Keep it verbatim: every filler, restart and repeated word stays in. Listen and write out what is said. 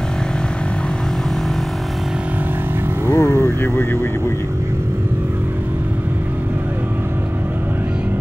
Woogie, woogie, woogie, woogie.